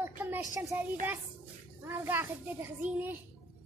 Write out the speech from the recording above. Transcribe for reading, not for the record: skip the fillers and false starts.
كمل الشمس هذه بس. أنا ارجع اخذ تخزينه.